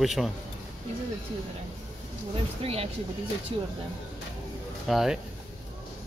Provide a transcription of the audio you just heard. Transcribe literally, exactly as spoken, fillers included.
Which one? These are the two that I. Well, there's three actually, but these are two of them. All right.